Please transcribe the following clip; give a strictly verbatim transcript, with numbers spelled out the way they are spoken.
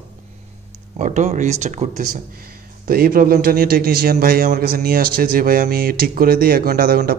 Auto restart করতেছে। তো এই প্রবলেমটা নিয়ে টেকনিশিয়ান ভাই আমার কাছে নিয়ে আসছে যে ভাই আমি ঠিক করে দিই, এক ঘন্টা আধা ঘন্টা।